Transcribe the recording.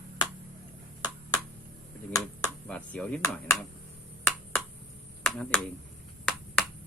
ก็จะมีหวาดเสียวนิดหน่อยนะครับ นั่นเอง